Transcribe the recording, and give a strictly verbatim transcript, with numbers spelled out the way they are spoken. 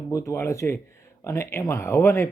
ભૂત વાળે છે અને એમાં હવને.